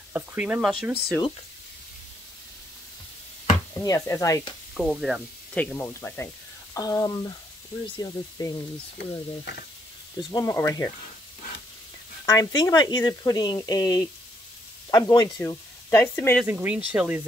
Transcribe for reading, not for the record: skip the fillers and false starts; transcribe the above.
of cream and mushroom soup. And yes, as I go over them, I'm taking them over to my thing. Where's the other things? Where are they? There's one more over here. I'm thinking about either putting a, I'm going to diced tomatoes and green chilies.